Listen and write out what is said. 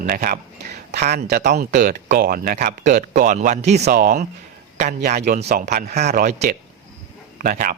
นะครับ ท่านจะต้องเกิดก่อนนะครับ เกิดก่อนวันที่ 2 กันยายน 2507 นะครับ